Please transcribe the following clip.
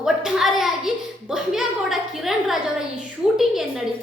ಒಟ್ಟಾರೆಯಾಗಿ ಭವ್ಯಗೌಡ ಕಿರಣ್ ರಾಜ್ ಅವರ ಈ ಶೂಟಿಂಗ್ ಏನು ನಡೀತಾ.